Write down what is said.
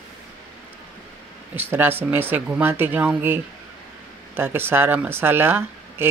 इस तरह से मैं इसे घुमाती जाऊंगी ताकि सारा मसाला एक।